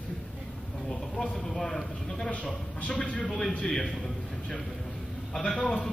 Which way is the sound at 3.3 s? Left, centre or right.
Centre.